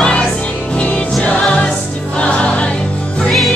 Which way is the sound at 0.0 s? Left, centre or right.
Left.